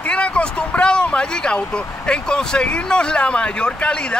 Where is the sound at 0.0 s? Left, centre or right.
Centre.